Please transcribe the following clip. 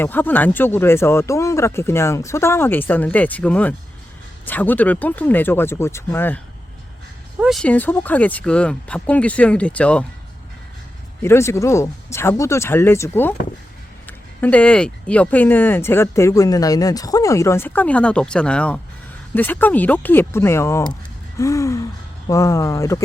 화분 안쪽으로 해서 동그랗게 그냥 소담하게 있었는데 지금은 자구들을 뿜뿜 내줘가지고 정말 훨씬 소복하게 지금 밥공기 수형이 됐죠. 이런 식으로 자구도 잘 내주고, 근데 이 옆에 있는 제가 데리고 있는 아이는 전혀 이런 색감이 하나도 없잖아요. 근데 색감이 이렇게 예쁘네요. 와, 이렇게.